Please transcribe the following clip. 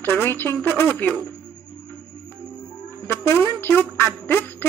After reaching the ovule. The pollen tube at this stage